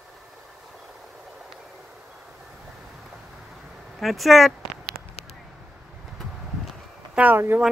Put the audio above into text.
That's it. Now, you want